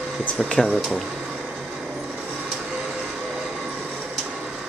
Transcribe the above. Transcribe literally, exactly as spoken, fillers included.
It's mechanical.